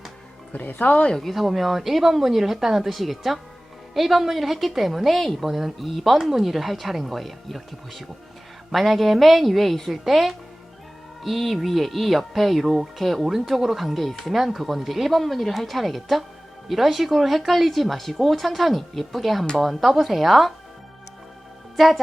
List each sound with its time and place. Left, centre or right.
0.5 s speech: left
1.3 s speech: centre
21.8 s speech: centre